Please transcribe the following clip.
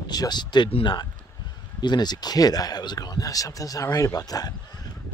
Just did not. Even as a kid, I was going, no, something's not right about that.